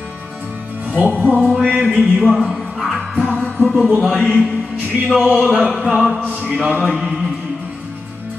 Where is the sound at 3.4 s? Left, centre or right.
Centre.